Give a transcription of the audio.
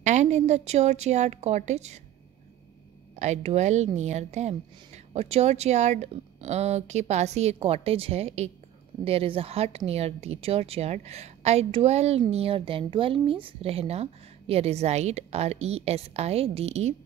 And in the churchyard cottage I dwell near them. और church yard के पास ही एक cottage है, एक there is a hut near the churchyard. I dwell near them. Dwell means रहना या reside, RESIDE.